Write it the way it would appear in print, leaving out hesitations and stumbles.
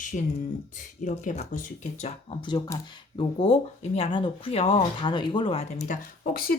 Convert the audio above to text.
이렇게 바꿀 수 있겠죠. 부족한 요거 의미 알아놓고요. 단어 이걸로 와야 됩니다. 혹시.